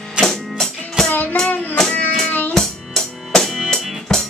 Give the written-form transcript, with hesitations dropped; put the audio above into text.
Read my mind.